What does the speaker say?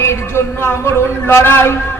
জন্য আমরণ লড়াই।